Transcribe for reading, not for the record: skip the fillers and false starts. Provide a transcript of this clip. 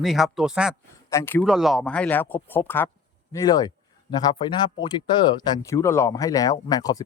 นี่ครับตัว Z แต่งคิ้วหล่อๆมาให้แล้วครบๆครับ นี่เลยนะครับไฟหน้าโปรเจคเตอร์แต่งคิ้วหล่อๆมาให้แล้วแม็กขอบ